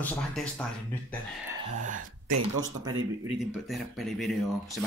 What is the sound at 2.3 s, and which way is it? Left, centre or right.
Speech, right.